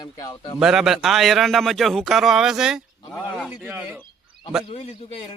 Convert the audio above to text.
એમ કે આવતા. બરાબર. આ એરંડામાં જો હુકારો આવે છે? અમે જોઈ લીધું છે, અમે જોઈ લીધું કે.